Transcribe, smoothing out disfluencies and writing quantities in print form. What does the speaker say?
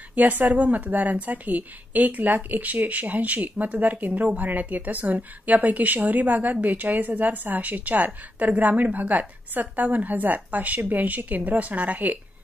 या सर्व मतदारांसाठी 1,00,186 मतदार केंद्र उभारण्यात येत असून यापैकी शहरी भागात 42,604 तर ग्रामीण भागात 57,582 केंद्र असणार आहे.